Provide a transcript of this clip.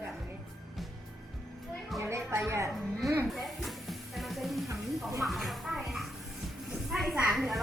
แบบนี้ อย่าเละไปอ่ะ แต่มันเป็นของหมักของใต้ ภาคอีสานเหนือ